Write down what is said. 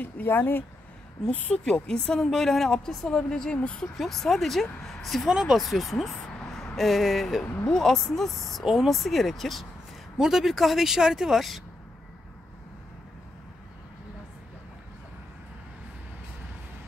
Yani musluk yok. İnsanın böyle hani abdest alabileceği musluk yok. Sadece sifona basıyorsunuz. Bu aslında olması gerekir. Burada bir kahve işareti var.